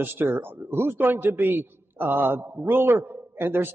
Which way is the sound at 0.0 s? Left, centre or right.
Right.